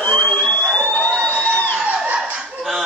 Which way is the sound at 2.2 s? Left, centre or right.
Centre.